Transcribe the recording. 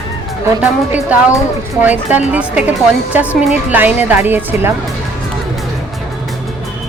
মোটামুটি তাও 45 থেকে 50 মিনিট লাইনে দাঁড়িয়েছিলাম।